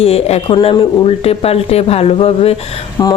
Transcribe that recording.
এখন আমি উল্টে পাল্টে ভালোভাবে।